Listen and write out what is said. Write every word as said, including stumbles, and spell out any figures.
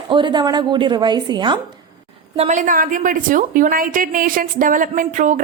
ഒരു തവണ കൂടി റിവൈസ് ചെയ്യാം. നമ്മൾ ഇന്ന് ആദ്യം പഠിച്ചു United Nations development programme.